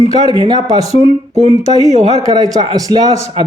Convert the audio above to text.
Card घेण्यापासून कोणताही व्यवहार करायचा असल्यास.